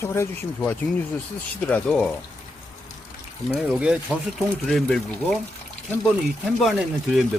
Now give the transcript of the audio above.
해주시면 좋아요. 증류수 쓰시더라도. 그러면 요게 저수통 drain 밸브고 chamber는 이 chamber 안에 있는 drain.